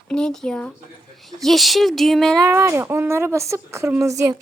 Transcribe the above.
neydi ya? Yeşil düğmeler var ya, onları basıp kırmızı.